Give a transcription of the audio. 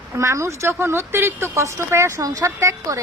মানুষ যখন অতিরিক্ত কষ্ট পায় সংসার ত্যাগ করে।